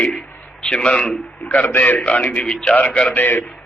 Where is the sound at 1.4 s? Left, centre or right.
Left.